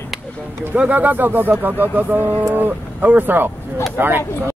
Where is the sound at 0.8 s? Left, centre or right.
Right.